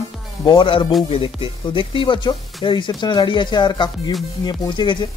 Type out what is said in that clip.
বর আর বউকে দেখতে। তো দেখতেই পাচ্ছ এরা রিসেপশনে দাঁড়িয়ে আছে আর কাকু গিফট নিয়ে পৌঁছে গেছে।